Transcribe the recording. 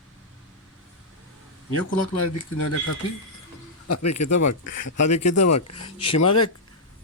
Niye kulakları diktin öyle Kapi? Harekete bak. Harekete bak. Şımarık.